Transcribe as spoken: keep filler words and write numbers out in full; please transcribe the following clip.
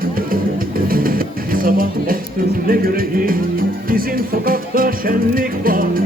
Bir sabah baktım ne göreyim, bizim sokakta şenlik var.